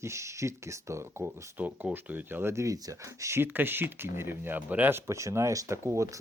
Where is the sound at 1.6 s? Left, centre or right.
Right.